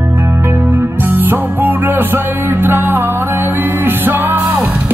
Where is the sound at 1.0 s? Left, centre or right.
Right.